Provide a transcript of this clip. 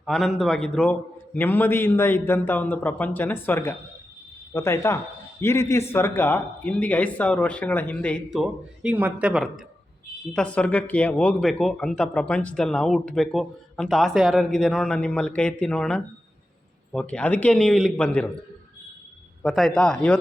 ಆನಂದವಾಗಿದ್ದರು, ನೆಮ್ಮದಿಯಿಂದ ಇದ್ದಂಥ ಒಂದು ಪ್ರಪಂಚನೇ ಸ್ವರ್ಗ. ಗೊತ್ತಾಯ್ತಾ? ಈ ರೀತಿ ಸ್ವರ್ಗ ಇಂದಿಗೆ 5000 ವರ್ಷಗಳ ಹಿಂದೆ ಇತ್ತು, ಈಗ ಮತ್ತೆ ಬರುತ್ತೆ. ಇಂಥ ಸ್ವರ್ಗಕ್ಕೆ ಹೋಗಬೇಕು, ಅಂಥ ಪ್ರಪಂಚದಲ್ಲಿ ನಾವು ಹುಟ್ಟಬೇಕು ಅಂತ ಆಸೆ ಯಾರ್ಯಾರಿಗಿದೆ ನೋಡೋಣ, ನಿಮ್ಮಲ್ಲಿ ಕೈ ಎತ್ತಿ ನೋಡೋಣ. ಓಕೆ, ಅದಕ್ಕೆ ನೀವು ಇಲ್ಲಿಗೆ ಬಂದಿರೋದು, ಗೊತ್ತಾಯ್ತಾ? ಇವತ್ತು.